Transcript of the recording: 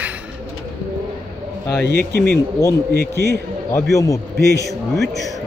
2012, объему 5,3.